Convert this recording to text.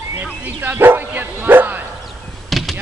Setz dich da durch jetzt mal.